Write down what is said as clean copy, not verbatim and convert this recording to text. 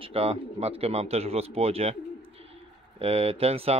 Matkę mam też w rozpłodzie. Ten sam.